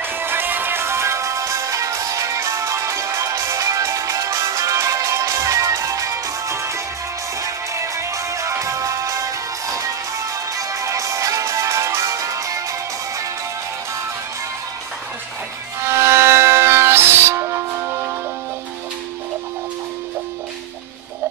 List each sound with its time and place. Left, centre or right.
0.0 s music: right
15.9 s music: right